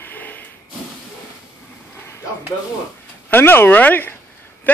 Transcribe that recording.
That was the best one. I know, right?